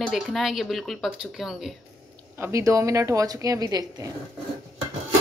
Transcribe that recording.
देखना है ये बिल्कुल पक चुके होंगे। अभी 2 मिनट हो चुके हैं, अभी देखते हैं।